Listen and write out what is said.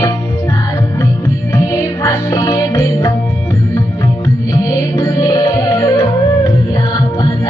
কাল দেখিতে ভাসিয়ে দেব দুলবে দুলে দুলে। পিয়া পাতা।